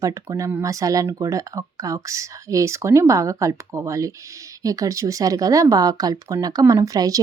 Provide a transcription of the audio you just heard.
పట్టుకున్న మసాలాను కూడా వేసుకొని బాగా కలుపుకోవాలి. ఇక్కడ చూసారు కదా, బాగా కలుపుకున్నాక మనం ఫ్రై.